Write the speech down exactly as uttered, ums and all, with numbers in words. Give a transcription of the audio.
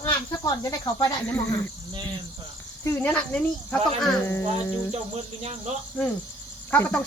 อ่านซะก่อนจะได้เข้าไปได้ในหมองอ่าน แม่นปะ ชื่อเนี่ยนะในนี่เขาต้องอ่าน ว่าอยู่เจ้ามืดหรือยังเนาะ อืมเขาก็ต้อง